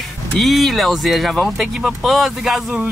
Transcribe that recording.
Ih, Leozinha, já vamos ter que ir pra posto de gasolina.